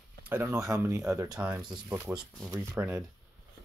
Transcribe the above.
I don't know how many other times this book was reprinted.